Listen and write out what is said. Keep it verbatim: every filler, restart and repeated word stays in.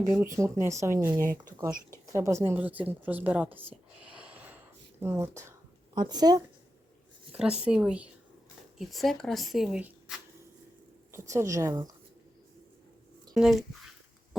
Беруть смутні сомнения, як то кажуть. Треба з ним з цим розбиратися. От. А це красивий, і це красивий, то це Джевел.